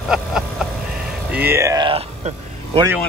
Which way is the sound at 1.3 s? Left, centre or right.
Centre.